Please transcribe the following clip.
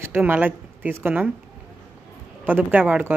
Next మళ్ళీ తీసుకుందాం, పొదుపుగా వాడుకోవాలి.